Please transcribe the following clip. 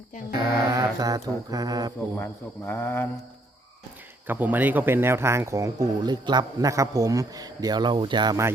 ครับ สาธุครับ โชคหมาน โชคหมาน ครับผม อันนี้ก็เป็นแนวทางของปู่ลึกลับนะครับผม เดี๋ยวเราจะมา